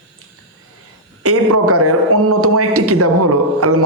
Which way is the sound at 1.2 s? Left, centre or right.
Right.